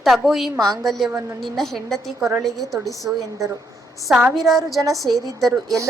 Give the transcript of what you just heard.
ತಗೋ ಈ ಮಾಂಗಲ್ಯವನ್ನು ನಿನ್ನ ಹೆಂಡತಿ ಕೊರಳಿಗೆ ತೊಡಿಸು ಎಂದರು. ಸಾವಿರಾರು ಜನ ಸೇರಿದ್ದರು.